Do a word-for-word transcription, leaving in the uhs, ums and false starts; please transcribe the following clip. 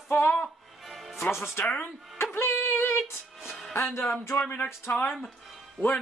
Four, Philosopher's Stone complete! And um, join me next time when.